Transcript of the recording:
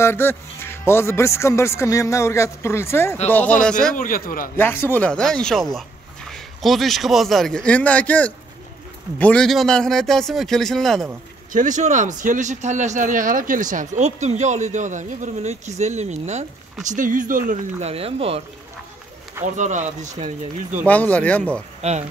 Hozir bir siqim bir siqim yemdan o'rgatib turilsa, xudo xolasa o'rgataveradi. Yaxshi bo'ladi, inshaalloh. Qo'zi ishqibozlarga. Endi aka, bo'ladigan narxini aytasizmi, kelishiladimi? Kelishaveramiz, kelishib tanlashlariga qarab kelishamiz. Оптом ga oladigan odamga 1 250 000dan, ichida 100 dollarliklari ham bor. Arzonroq deyishganiga 100 dollar. Ma'lumlari ham bor. Ha.